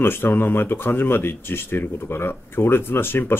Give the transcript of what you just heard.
の下の名前と漢字まで一致していることから、強烈なシンパ